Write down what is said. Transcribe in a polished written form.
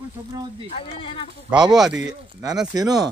బాబు అది నాన్న సీను.